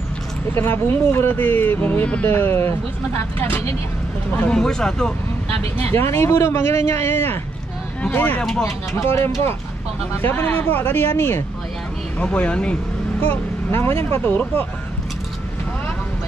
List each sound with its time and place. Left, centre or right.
0.6 s speech: left
2.3 s speech: left
4.5 s speech: centre
5.8 s speech: left
8.9 s speech: left
10.2 s speech: left
12.2 s speech: centre
13.7 s speech: left
14.2 s speech: left